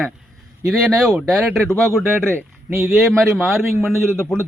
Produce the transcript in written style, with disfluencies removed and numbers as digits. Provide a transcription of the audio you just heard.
இதே director டுபாக்கூர் director, நீ இதே மாதிரி மார்பிங் பண்ணு சொல்லி இந்த பொண்ணு.